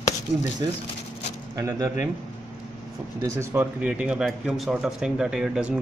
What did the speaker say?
This is another rim. This is for creating a vacuum sort of thing that air doesn't